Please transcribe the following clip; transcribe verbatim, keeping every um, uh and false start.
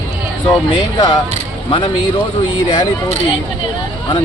So మెయిన్గా మనం ఈరోజు ఈ ర్యాలీ తోటి మనం.